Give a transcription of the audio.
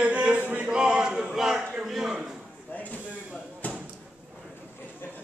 Disregard the black community. Thank you very much.